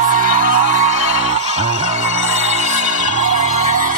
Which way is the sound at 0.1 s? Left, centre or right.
Right.